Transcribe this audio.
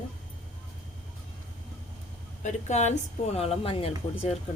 ഒരു 1/4 സ്പൂണോളം മഞ്ഞൾപ്പൊടി ചേർക്കുന്നുണ്ട്.